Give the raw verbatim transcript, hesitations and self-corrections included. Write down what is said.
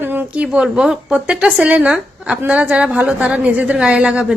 কি বলবো, প্রত্যেকটা ছেলে না, আপনারা যারা ভালো তারা নিজেদের গায়ে লাগাবেন।